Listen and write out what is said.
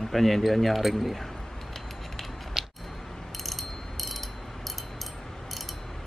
Makanya dia nyaring dia.